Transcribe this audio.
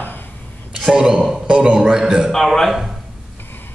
Hold on right there. All right.